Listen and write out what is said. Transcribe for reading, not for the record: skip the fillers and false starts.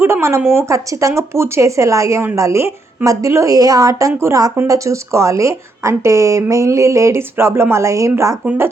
కూడా మనము ఖచ్చితంగా పూజ చేసేలాగే ఉండాలి. మధ్యలో ఏ ఆటంకు రాకుండా చూసుకోవాలి. అంటే mainly ladies problem అలా ఏం రాకుండా.